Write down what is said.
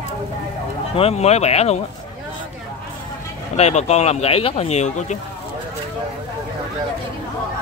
Mới bẻ luôn á. Ở đây bà con làm rẫy rất là nhiều cô chú.